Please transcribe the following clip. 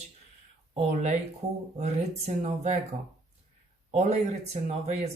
Olejku rycynowego. Olej rycynowy jest